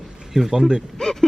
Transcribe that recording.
หิวตอนดึก